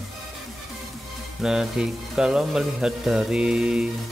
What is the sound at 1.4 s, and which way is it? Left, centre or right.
Speech, centre.